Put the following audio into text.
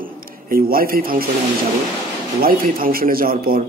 এই ওয়াইফাই ফাংশনে আমি যাব। ওয়াইফাই ফাংশনে যাওয়ার পর।